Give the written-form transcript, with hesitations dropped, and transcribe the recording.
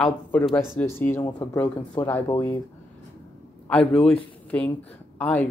Out for the rest of the season with a broken foot, I believe. I really think